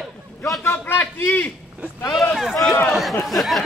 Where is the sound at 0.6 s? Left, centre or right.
Left.